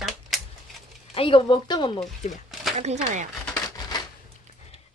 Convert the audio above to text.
아, 이거 먹던 건 먹지 마. 아, 괜찮아요.